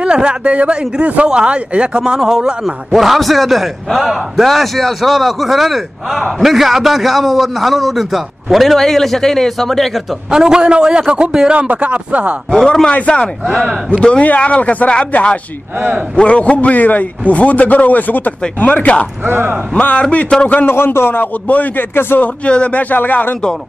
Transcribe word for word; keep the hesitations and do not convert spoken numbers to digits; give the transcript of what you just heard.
La raacdeeyaba Ingiriisow ahaay, iyaka maanu howla'nahay. War xabsiga dhexe Daash iyo Al-Shabaabaa ku xidhane, ninka caddaanka ama wadna xanuun u dhintaa. War inuu ayaga la shaqaynaya sooma dhici karto. Anigu inuu iyaka ku biiraanba ka cabsaha. War war ma haysaane, guddoomiyaha aqalka sare Cabdi Xaashi wuxuu ku biiray wufuudda Garowe isugu tagtay. Marka ma arbitaru ka noqon doonaa khudbooyinka idka soo horjeeda meeshaa laga akhrin doono?